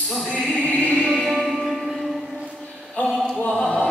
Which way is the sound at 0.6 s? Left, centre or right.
Left.